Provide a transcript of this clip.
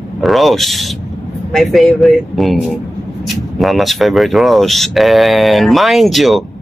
Roast. My favorite. Mama's favorite roast. And mind you,